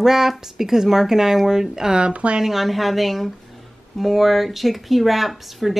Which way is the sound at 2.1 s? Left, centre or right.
Right.